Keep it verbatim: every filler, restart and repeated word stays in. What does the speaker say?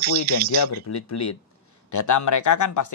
Akui dan dia berbelit-belit. Data mereka kan pasti.